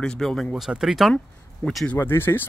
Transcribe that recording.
This building was a Triton, which is what this is.